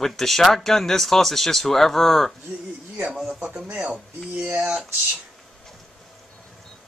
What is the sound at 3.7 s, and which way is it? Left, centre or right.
Speech, right.